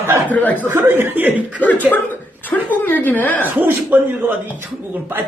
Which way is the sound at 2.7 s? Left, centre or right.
Left.